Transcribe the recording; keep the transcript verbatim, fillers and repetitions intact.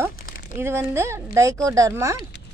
இது வந்து டைகோடர்மா.